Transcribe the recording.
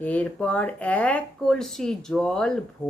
এরপর এক কলসি জল।